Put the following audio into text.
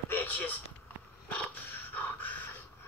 Bitches.